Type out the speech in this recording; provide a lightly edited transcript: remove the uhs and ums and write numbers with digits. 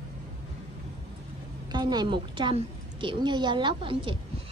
Cây này 100, kiểu như dao lóc anh chị.